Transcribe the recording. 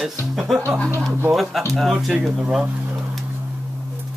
More chicken the rough.